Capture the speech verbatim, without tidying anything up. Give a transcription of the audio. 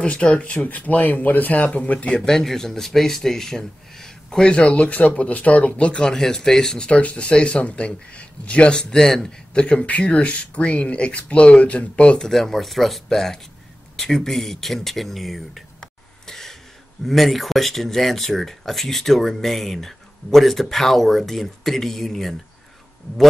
Starts to explain what has happened with the Avengers and the space station. Quasar looks up with a startled look on his face and starts to say something. Just then, the computer screen explodes and both of them are thrust back. To be continued. Many questions answered, a few still remain. What is the power of the Infinity Union? What